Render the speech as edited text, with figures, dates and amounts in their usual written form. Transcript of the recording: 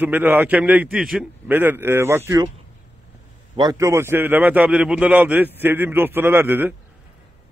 Beyler hakemliğe gittiği için beyler vakti yok. Vakti olmadığı için Levent abi dedi bunları al dedi. Sevdiğim bir dostuna ver dedi.